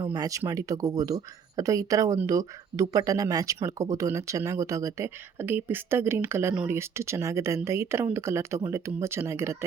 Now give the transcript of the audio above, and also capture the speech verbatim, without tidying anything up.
ನಾವು ಮ್ಯಾಚ್ ಮಾಡಿ ತಗೋಬೋದು ಅಥವಾ ಈ ಥರ ಒಂದು ದುಪ್ಪಟ್ಟನ ಮ್ಯಾಚ್ ಮಾಡ್ಕೋಬೋದು ಅನ್ನೋದು ಚೆನ್ನಾಗಿ ಗೊತ್ತಾಗುತ್ತೆ. ಹಾಗೆ ಈ ಪಿಸ್ತಾ ಗ್ರೀನ್ ಕಲರ್ ನೋಡಿ ಎಷ್ಟು ಚೆನ್ನಾಗಿದೆ ಅಂತ. ಈ ಥರ ಒಂದು ಕಲರ್ ತೊಗೊಂಡ್ರೆ ತುಂಬ ಚೆನ್ನಾಗಿರುತ್ತೆ.